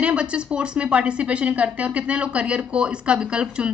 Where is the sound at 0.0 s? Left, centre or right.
Right.